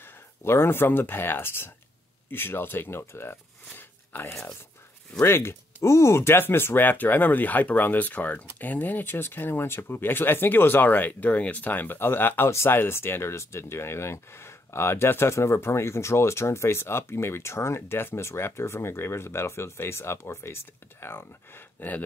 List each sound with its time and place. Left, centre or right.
0.4 s speech: left
12.4 s speech: left